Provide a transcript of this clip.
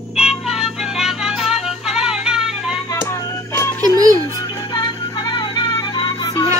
He moves. See how